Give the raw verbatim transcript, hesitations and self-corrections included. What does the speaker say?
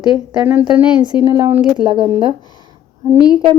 त्यानंतर नॅन्सीनं लावून घेतला गंध. आणि मी काय.